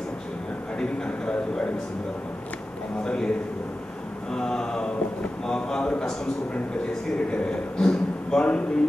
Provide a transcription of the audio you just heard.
యాక్చువల్గా అడివి కనకరాజు, అడివి సుందరత్నం. మా మదర్ లేదు ఇప్పుడు. మా ఫాదర్ కస్టమ్స్ సూపరింటెండెంట్గా చేసి రిటైర్ అయ్యారు. వాళ్ళు వీళ్ళు.